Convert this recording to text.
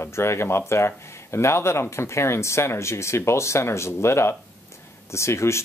I'll drag them up there. And now that I'm comparing centers, you can see both centers lit up to see who's